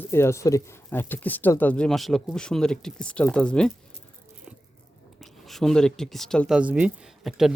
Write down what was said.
Sorry, একটা crystal তাসবি, মাশাআল্লাহ খুবই সুন্দর একটি ক্রিস্টাল তাসবি, সুন্দর একটি ক্রিস্টাল তাসবি একটা।